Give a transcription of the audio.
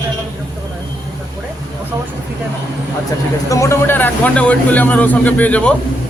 আচ্ছা ঠিক আছে, তো মোটামুটি আর 1 ঘন্টা ওয়েট করলে আমরা রোশনকে পেয়ে যাবো।